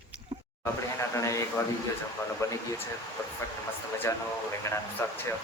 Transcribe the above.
આપણે એના ટાણે 1 વાગી ગયો, જમવાનું બની ગયું છે પરફેક્ટ, મસ્ત મજાનું રીંગણાનું શાક છે.